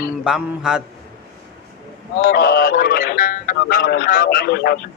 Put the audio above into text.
বাম হাত।